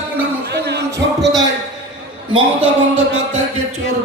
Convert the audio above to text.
কোন মুসলমান সম্প্রদায় মমতা বন্দ্যোপাধ্যায়কে চোর।